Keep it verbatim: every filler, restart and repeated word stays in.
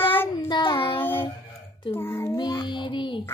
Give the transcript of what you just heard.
चंदा है, तू मेरी।